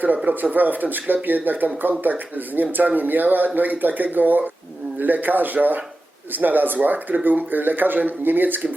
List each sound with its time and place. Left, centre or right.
0.5 s speech: right